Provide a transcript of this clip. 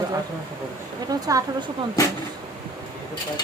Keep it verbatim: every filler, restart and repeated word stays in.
আঠারোশো পঞ্চাশ। এটা হচ্ছে আঠারোশো পঞ্চাশ। এটা।